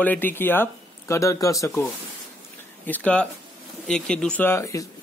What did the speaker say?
Quality की आप कदर कर सको। इसका एक ये दूसरा।